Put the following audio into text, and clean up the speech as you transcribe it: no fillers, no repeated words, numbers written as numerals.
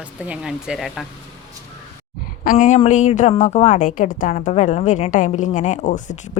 അവസ്ഥ ഞാൻ കാണിച്ചു തരാം കേട്ടോ. അങ്ങനെ നമ്മൾ ഈ ഡ്രമ്മൊക്കെ വാടകയ്ക്ക് എടുത്താണ്. അപ്പോൾ വെള്ളം വരുന്ന ടൈമിൽ ഇങ്ങനെ ഓസിട്ട്.